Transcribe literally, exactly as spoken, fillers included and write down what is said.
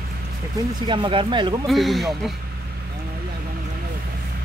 E quindi si chiama Carmelo, come fai il cognome? No, io chiamo Carmelo.